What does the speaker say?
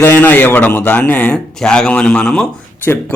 ఏదైనా ఇవ్వడము, దాన్నే త్యాగం అని మనము చెప్పుకో.